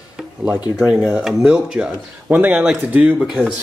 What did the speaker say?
like you're draining a milk jug. One thing I like to do, because